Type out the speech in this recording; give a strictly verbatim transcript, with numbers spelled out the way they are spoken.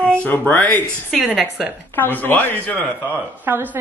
So bright. See you in the next clip. Cal It was a lot easier than I thought. Cal just finished.